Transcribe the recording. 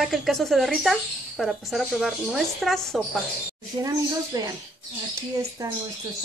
Que el queso se derrita para pasar a probar nuestra sopa. Bien amigos, vean, aquí está nuestro.